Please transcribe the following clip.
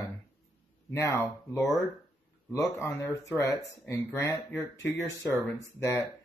Now, Lord, look on their threats and grant to your servants that